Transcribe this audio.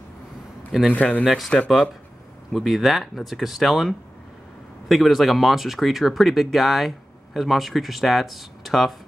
And then kind of the next step up would be that. That's a Kastelan. Think of it as like a monstrous creature, a pretty big guy, has monstrous creature stats, tough.